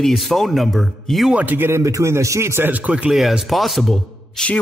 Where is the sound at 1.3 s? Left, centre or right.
Right.